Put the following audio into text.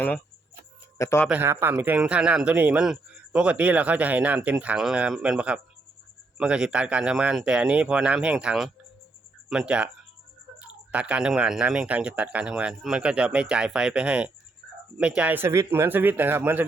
เนาะ แต่ต่อไปหาปั๊มอีกทีนึงถ้าน้ำตัวนี้มันปกติแล้วเขาจะให้น้ำเต็มถังนะครับแม่นบ่ครับ มันก็จะตัดการทำงาน แต่อันนี้พอน้ำแห้งถัง มันจะ ตัดการทำงาน น้ำแห้งถังจะตัดการทำงาน มันก็จะไม่จ่ายไฟไปให้ ไม่จ่ายสวิตช์เหมือนสวิตช์นะครับเหมือนส